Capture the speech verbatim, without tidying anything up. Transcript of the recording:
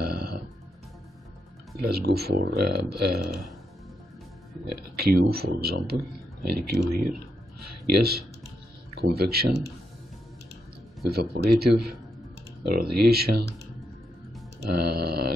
Let's go for uh, uh, Q, for example, any Q here. Yes, convection, evaporative, radiation, uh,.